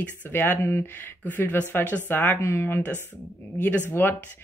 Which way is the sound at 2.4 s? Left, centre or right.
Left.